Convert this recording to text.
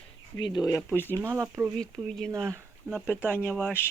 Відео я познімала про відповіді на питання ваші.